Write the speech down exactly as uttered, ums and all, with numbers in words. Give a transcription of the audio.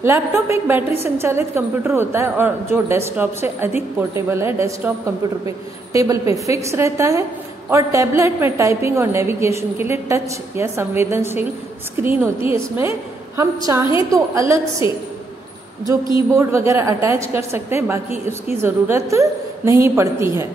Laptop एक battery संचालित computer होता है और जो डेस्कटॉप से अधिक पोर्टेबल है। डेस्कटॉप कंप्यूटर पे टेबल पे फिक्स रहता है और टैबलेट में टाइपिंग और नेविगेशन के लिए टच या संवेदनशील स्क्रीन होती है। इसमें हम चाहें तो अलग से जो कीबोर्ड वगैरह अटैच कर सकते हैं, बाकी उसकी ज़रूरत नहीं पड़ती है।